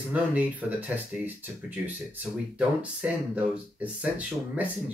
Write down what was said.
No need for the testes to produce it. So we don't send those essential messengers.